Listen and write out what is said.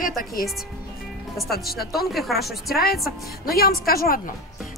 Так есть. Достаточно тонкая, хорошо стирается. Но я вам скажу одно.